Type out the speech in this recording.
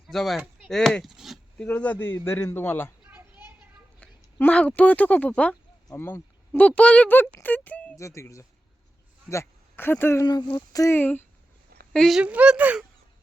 जा बाहेर. ए, तिकडे जा, ती धरीन तुम्हाला. माग पळतो का पप्पा? हा मग. पप्पाला बघतो ती. जा तिकडे, जा जा. खतरनाक बघतोय. शपथ.